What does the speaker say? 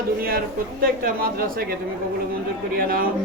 দুনিয়ার প্রত্যেকটা মাদ্রাসাকে তুমি কবুল মঞ্জুর করিয়া নাও।